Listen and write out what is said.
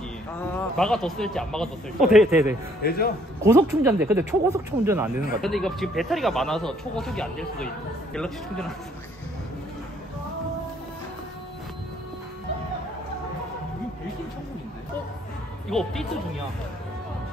아. 막아뒀을지 안 막아뒀을지. 돼. 되죠? 고속 충전돼. 근데 초고속 충전은 안 되는 것 같아. 근데 이거 지금 배터리가 많아서 초고속이 안 될 수도 있어. 갤럭시 충전하면서. 이거 빌딩 천국인데? 어? 이거 업데이트 중이야.